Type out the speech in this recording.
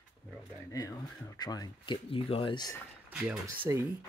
Where I'll go now, I'll try and get you guys to be able to see.